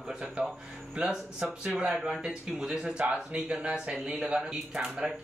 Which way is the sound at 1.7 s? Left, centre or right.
Right.